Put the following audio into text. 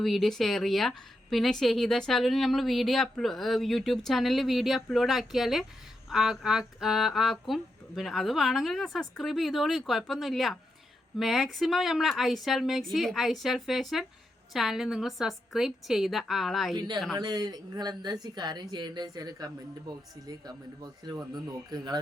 Video share ചെയ്യുക. പിന്നെ ഷഹീദ ശാലുവിന് നമ്മൾ യൂട്യൂബ് ചാനലിൽ വീഡിയോ അപ്ലോഡ് ആക്കിയാൽ ആക്കും. പിന്നെ അത് വേണമെങ്കിൽ സബ്സ്ക്രൈബ് ചെയ്തോളി, കുഴപ്പമൊന്നുമില്ല. മാക്സിമം നമ്മളെ ഐശാൽ മാക്സി ഐശാൽ ഫാഷൻ ചാനൽ നിങ്ങൾ സബ്സ്ക്രൈബ് ചെയ്ത പിന്നെ ആളായിരിക്കണം. നിങ്ങൾ എന്താ കാര്യം ചെയ്യേണ്ടത് വെച്ചാൽ കമന്റ് ബോക്സിൽ വന്ന് നോക്ക്. നിങ്ങളെ.